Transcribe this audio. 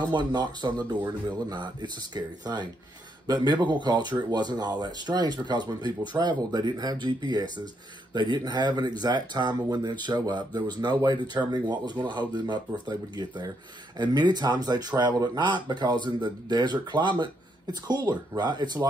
Someone knocks on the door in the middle of the night, it's a scary thing. But in biblical culture, it wasn't all that strange because when people traveled, they didn't have GPSs. They didn't have an exact time of when they'd show up. There was no way determining what was going to hold them up or if they would get there. And many times they traveled at night because in the desert climate, it's cooler, right? It's a lot.